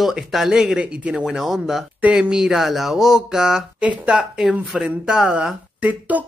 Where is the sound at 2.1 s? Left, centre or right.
Centre.